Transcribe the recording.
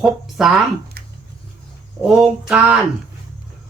ครบสาม องค์การ